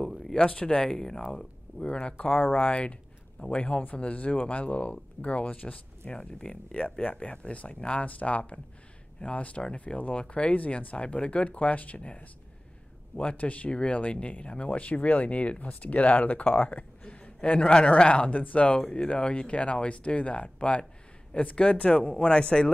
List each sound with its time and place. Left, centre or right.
0.0 s a sound: centre
0.4 s speech: left
1.3 s a sound: centre
1.9 s speech: left
6.1 s speech: centre
9.9 s speech: left
18.8 s speech: centre